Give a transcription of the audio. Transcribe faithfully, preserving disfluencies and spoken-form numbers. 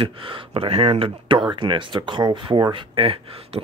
By the hand of darkness to call forth eh, to